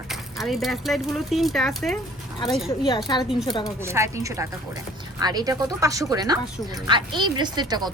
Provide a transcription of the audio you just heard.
আর এই ব্রেসলেট গুলো তিনটা আছে 250, 350 টাকা করে। 350 টাকা করে। আর এটা কত? 500 করে না? 500 করে। আর এই ব্রেসলেটটা কত?